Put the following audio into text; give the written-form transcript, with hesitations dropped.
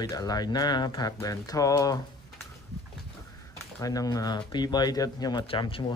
Alina Park Dental ហើយនឹង2 3ទៀតខ្ញុំអត់ចាំឈ្មោះ។